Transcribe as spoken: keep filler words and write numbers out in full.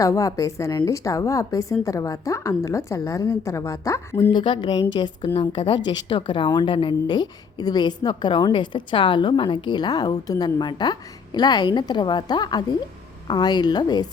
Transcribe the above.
Stove ఆపేసానండి. Stove ఆపేసిన తర్వాత అందులో చల్లారిన తర్వాత ముందుగా గ్రైండ్ చేసుకున్నాం కదా, జస్ట్ ఒక రౌండ్ అనండి. ఇది వేసిన ఒక రౌండ్ వేస్తే చాలు, మనకి ఇలా అవుతుందన్నమాట. ఇలా అయిన తర్వాత అది ఆయిల్లో వేసి.